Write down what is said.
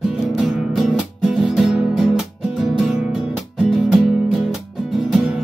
(no speech)